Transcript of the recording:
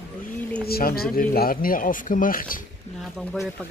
Jetzt haben sie den Laden hier aufgemacht.